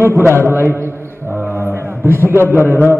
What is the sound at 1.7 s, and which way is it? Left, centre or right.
A man's voice, right.